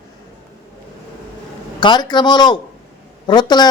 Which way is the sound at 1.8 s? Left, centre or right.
Centre.